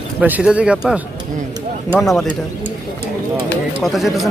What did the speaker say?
ভাই সিরাজি কি আপনার? নর না মাদি এটা? কত যেতেছেন?